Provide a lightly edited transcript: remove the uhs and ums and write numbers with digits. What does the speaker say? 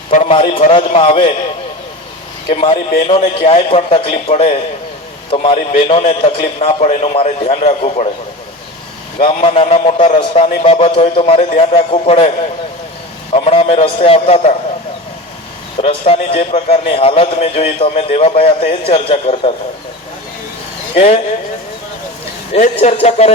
પણ મારી ફરજમાં આવે કે મારી બહેનોને ક્યાંય પણ તકલીફ પડે તો મારી બહેનોને તકલીફ ના પડે એનું મારે ધ્યાન રાખવું પડે. ગામમાં નાના મોટા રસ્તાની બાબત હોય તો મારે ધ્યાન રાખવું પડે. હમણાં અમે રસ્તે આવતા હતા, રસ્તાની જે પ્રકારની હાલત મેં જોઈ તો અમે દેવાભાઈ હાથે એ જ ચર્ચા કરતા હતા કે એ જ ચર્ચા કરે.